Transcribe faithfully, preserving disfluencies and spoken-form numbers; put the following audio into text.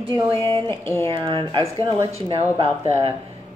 Doing, and I was gonna let you know about the